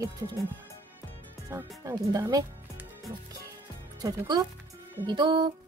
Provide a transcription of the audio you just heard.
붙여주면 돼요. 그래서 당긴 다음에 이렇게 붙여주고 여기도.